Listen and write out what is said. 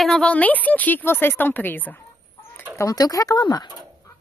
Não vão nem sentir que vocês estão presas. Então não tem o que reclamar.